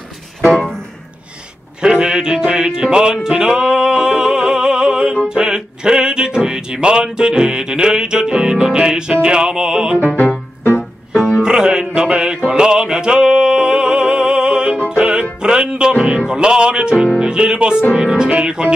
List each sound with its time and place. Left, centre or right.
1.8 s music: centre
10.0 s music: left
11.4 s music: centre